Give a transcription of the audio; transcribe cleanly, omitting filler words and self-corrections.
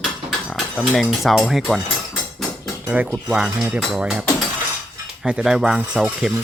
ตำแหน่งเสาให้ก่อน จะได้ขุดวางให้เรียบร้อยครับ ให้จะได้วางเสาเข็ม